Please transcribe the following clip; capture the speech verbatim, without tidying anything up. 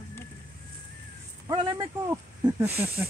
¡Órale, meco!